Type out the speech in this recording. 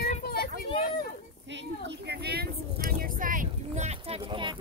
Careful as we walk. Okay, keep your hands on your side. Do not touch cactus.